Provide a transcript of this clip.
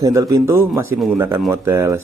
Handle pintu masih menggunakan model.